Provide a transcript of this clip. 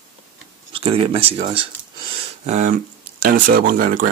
It's going to get messy, guys. And the third one going to ground.